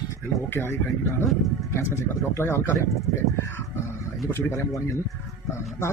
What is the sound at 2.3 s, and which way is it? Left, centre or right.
Speech, left.